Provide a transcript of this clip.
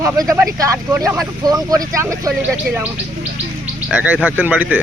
ভবেশদের বাড়ি কাজ করি, আমাকে ফোন করেছে, আমি চলে গেছিলাম। একাই থাকতেন বাড়িতে?